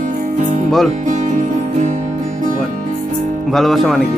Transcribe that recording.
বল। ভালোবাসা মানে কি?